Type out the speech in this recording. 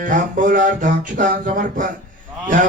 తాంబూలార్థాక్షతాన్ సమర్ప.